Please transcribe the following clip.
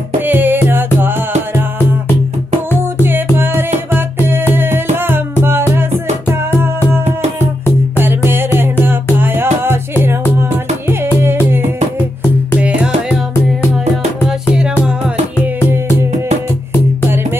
तेरा द्वारा। ऊंचे पर्वत लंबा रास्ता, पर मैं रह ना पाया शेरावालिए। मैं आया शेरावालिए, पर मैं।